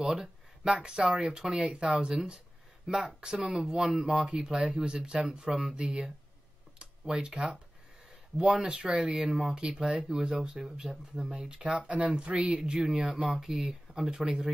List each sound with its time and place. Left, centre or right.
0.0 s speech: centre
6.8 s a sound: right
8.4 s speech: right
13.3 s speech: centre